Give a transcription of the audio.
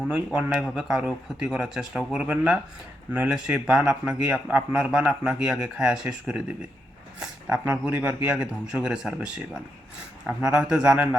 কখনোই অন্যায়ভাবে কারো ক্ষতি করার চেষ্টাও করবেন না, নইলে সেই বান আপনাকেই, আপনার বান আপনাকেই আগে খায়া শেষ করে দেবে, আপনার পরিবারকেই আগে ধ্বংস করে ছাড়বে সেই বান। আপনারা হয়তো জানেন না।